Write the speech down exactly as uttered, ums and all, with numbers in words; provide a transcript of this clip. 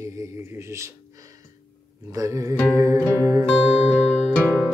There.